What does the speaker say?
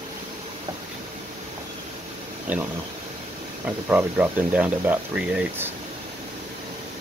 I don't know. I could probably drop them down to about 3/8.